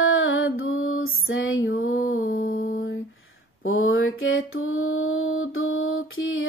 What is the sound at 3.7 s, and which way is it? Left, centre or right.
Mantra, left.